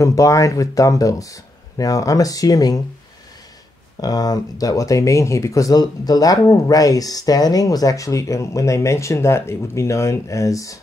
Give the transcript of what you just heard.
Combined with dumbbells. Now, I'm assuming that what they mean here, because the lateral raise standing was actually, when they mentioned that, it would be known as